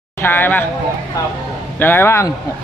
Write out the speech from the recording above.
ชายมา ยังไงบ้าง